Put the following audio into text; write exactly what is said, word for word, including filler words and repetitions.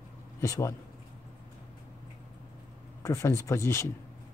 This one. Reference position.